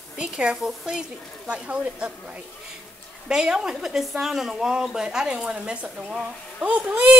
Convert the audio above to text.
Be careful. Please be, like, hold it upright. Baby, I wanted to put this sign on the wall, but I didn't want to mess up the wall. Oh, please.